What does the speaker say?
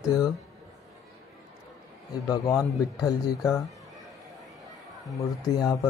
हो ये भगवान विट्ठल जी का मूर्ति यहाँ पर।